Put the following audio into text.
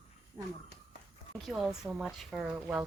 ഞാൻ നിർത്തും. Thank you all so much for welcoming.